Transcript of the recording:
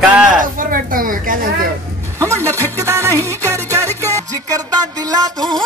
ऊपर बैठता हूँ, क्या जानते हो?